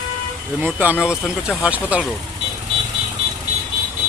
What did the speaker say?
এই মুহূর্তে আমি অবস্থান করছি হাসপাতাল রোড।